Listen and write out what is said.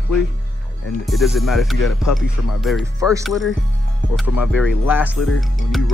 And it doesn't matter if you got a puppy for my very first litter or for my very last litter. When you